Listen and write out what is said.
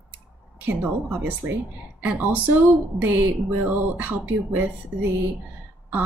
Kindle, obviously, and also they will help you with the